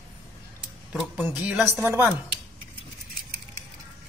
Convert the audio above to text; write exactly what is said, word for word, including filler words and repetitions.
Truk penggilas teman-teman.